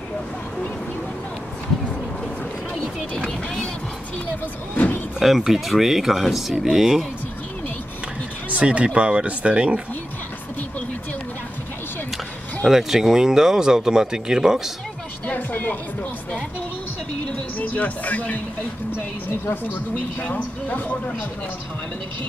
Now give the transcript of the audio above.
MP3, car has CD, CT power steering, electric windows, automatic gearbox. Yes, I know. There will also be universities that are running open days over the course of the weekend. There are a lot of pressure at this time, and the key